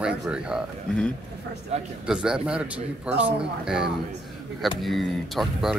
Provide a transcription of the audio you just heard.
Ranked very high. Mm-hmm. Does that matter to you personally? And have you talked about it?